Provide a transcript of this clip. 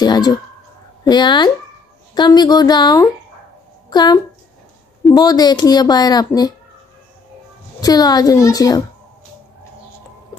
आ जाओ। Riyan, come, we go down, come. बहुत देख लिया बाहर आपने, चलो आ जाओ नीचे अब।